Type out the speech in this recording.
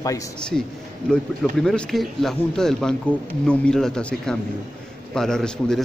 País. Sí, lo primero es que la Junta del Banco no mira la tasa de cambio para responder.